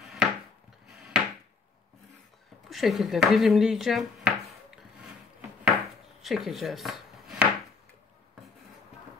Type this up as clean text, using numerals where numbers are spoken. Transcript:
Bu şekilde dilimleyeceğim. Çekeceğiz.